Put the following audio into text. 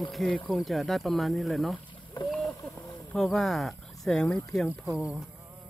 โอเคคงจะได้ประมาณนี้เลยเนาะ เพราะว่าแสงไม่เพียงพอ